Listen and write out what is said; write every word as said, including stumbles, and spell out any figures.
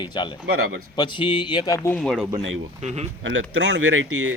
ચાલે. બરાબર છે. પછી એક આ બૂમ વાળો બનાવ્યો. હમ હમ. એટલે ત્રણ વેરાયટી.